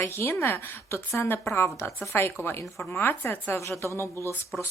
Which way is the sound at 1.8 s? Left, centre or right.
Left.